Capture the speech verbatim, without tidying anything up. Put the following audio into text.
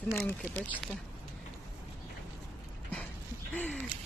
Тоненьке, бачите?